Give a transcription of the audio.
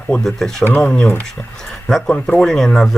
Знаходитесь, шановні учні, на контрольній, на